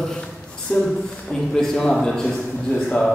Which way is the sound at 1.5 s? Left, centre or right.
Centre.